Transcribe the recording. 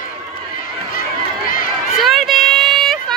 Survi.